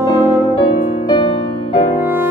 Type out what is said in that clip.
(no speech)